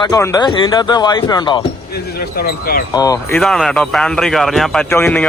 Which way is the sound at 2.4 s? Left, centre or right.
Left.